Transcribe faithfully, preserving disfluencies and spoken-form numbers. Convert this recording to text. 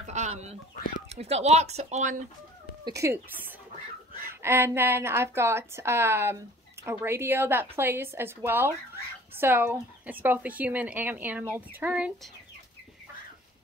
Um, we've got locks on the coops. And then I've got um, a radio that plays as well. So it's both a human and animal deterrent.